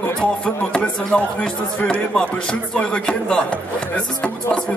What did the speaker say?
Und hoffen und wissen auch, nichts ist für immer. Beschützt eure Kinder. Es ist gut, was wir